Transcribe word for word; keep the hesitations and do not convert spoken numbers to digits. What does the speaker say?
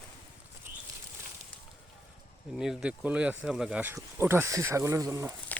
নিচ দিয়ে কলই আছে, আমরা ঘাস ওঠাচ্ছি ছাগলের জন্য।